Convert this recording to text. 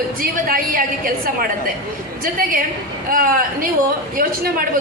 ಜೀವದಾಯಿಯಾಗಿ ಕೆಲಸ ಮಾಡುತ್ತೆ. ಜೊತೆಗೆ ನೀವು ಯೋಚನೆ ಮಾಡ್ಬೋದು.